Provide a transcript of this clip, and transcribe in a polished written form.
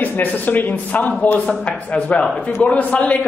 Is necessary in some wholesome acts as well. If you go to the Sallekha